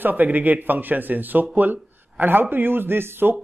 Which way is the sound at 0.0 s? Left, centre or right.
Right.